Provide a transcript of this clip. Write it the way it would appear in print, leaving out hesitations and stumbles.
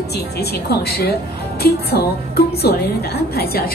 紧急情况时，听从工作人员的安排下。